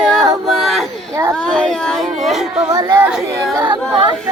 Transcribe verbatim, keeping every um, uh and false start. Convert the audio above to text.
আমার এত কপালে ছিল।